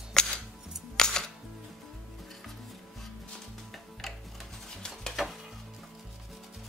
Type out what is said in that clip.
(no speech)